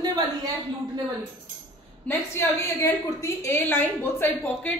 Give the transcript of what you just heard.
वाली है, लूटने वाली। नेक्स्ट ये आ गई again kurti, A line, both side pocket.